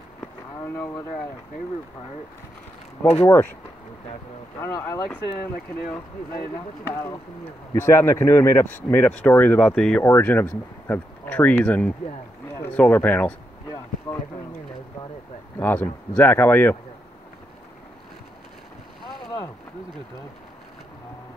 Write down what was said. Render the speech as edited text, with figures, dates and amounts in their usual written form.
I don't know whether I had a favorite part. What was the worst? I don't know. I like sitting in the canoe because I didn't have to paddle. You sat in the canoe and made up stories about the origin of trees and solar panels. Yeah, solar panels. Everyone here knows about it, but Awesome. Zach, how about you? I don't know. It was a good time.